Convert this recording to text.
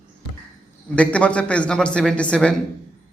দেখতে পাচ্ছ, page number 77।